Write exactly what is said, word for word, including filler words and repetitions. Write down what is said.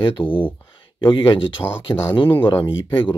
해도 여기가 이제 정확히 나누는 거라면 이 팩으로.